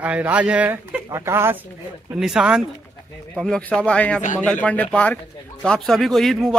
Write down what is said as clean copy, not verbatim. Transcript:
राज है, आकाश, निशांत, तो हम लोग सब आए यहाँ पे मंगल पांडे पार्क। तो आप सभी को ईद मुबारक।